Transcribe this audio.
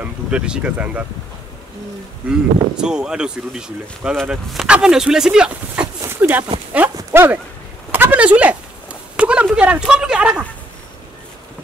Mtu utatishika saa ngapi? So hata usirudi shule. Kwanza hata Hapa ndio shule, si ndio? Kuja hapa. Eh? Wewe. Hapa ndio shule. Chukua mtungi haraka. Chukua mtungi haraka.